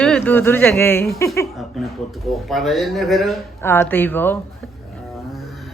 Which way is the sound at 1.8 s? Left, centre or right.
Centre.